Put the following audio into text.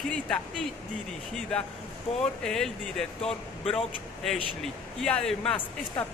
Escrita y dirigida por el director Brock Ashley. Y además esta